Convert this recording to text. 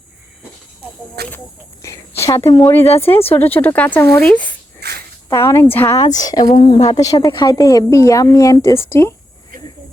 সাথে মরিচ আছে, ছোট ছোট কাঁচা মরিচ, তা অনেক ঝাঁঝ এবং ভাতের সাথে খাইতে heavy yummy and tasty.